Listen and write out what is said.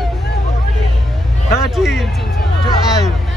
13, 12.